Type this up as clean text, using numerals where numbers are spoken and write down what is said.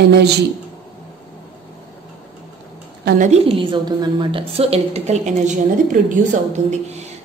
Energy అన్నది release అవుతుంది అనమాట. So electrical energy అన్నది ప్రొడ్యూస్ అవుతుంది.